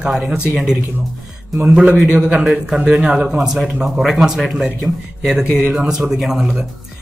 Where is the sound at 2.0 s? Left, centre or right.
Right.